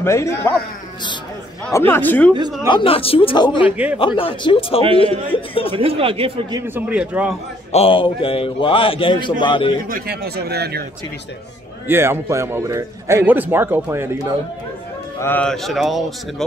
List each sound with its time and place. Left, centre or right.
0.0 s speech: centre
1.7 s speech: centre
2.7 s a man's voice: left
3.6 s speech: centre
4.0 s a man's voice: left
5.8 s speech: right
6.7 s speech: centre
7.7 s a man's voice: left
9.8 s speech: right
11.9 s a man's voice: centre
15.1 s speech: centre